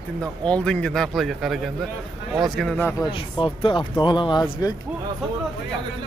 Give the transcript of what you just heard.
Karantindan oldingi narxlarga qaraganda ozgina narxlar tushib qolibdi. Avtoolam Azizbek.